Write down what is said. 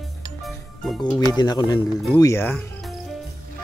Mag-uwi din ako ng luya.